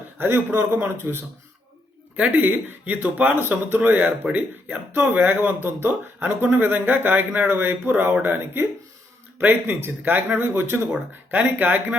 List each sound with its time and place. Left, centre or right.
0.2 s speech: right
2.1 s speech: right
6.2 s speech: right